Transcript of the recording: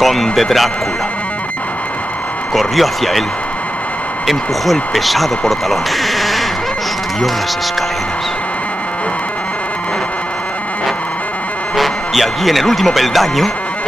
Conde Drácula. Corrió hacia él, empujó el pesado portalón, subió las escaleras y allí en el último peldaño.